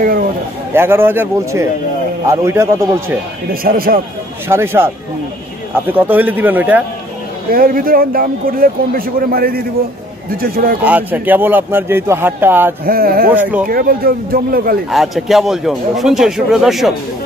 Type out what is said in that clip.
11,000 বলছে। আর ওইটা কত বলছে? এটা 7.5। 7.5। আপনি কত হইলে দিবেন ওইটা? এর ভিতরে এখন দাম করলে কম বেশি করে মারিয়ে দিয়ে দিব, 200-400 টাকা কম। আচ্ছা, কেবল আপনার যেহেতু হাটটা আজ বসলো, কেবল জমলো কালি। আচ্ছা, কেবল জমলো। শুনছেন সুপ্রিয় দর্শক,